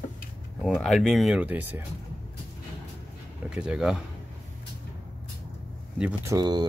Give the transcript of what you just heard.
이건 알루미늄으로 되어 있어요. 이렇게 제가 리프트.